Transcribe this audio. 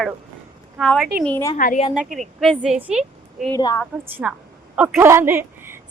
కాబట్టి నేనే హరి అన్నకి రిక్వెస్ట్ చేసి ఈడు దాకా వచ్చిన ఒక్కదాన్ని.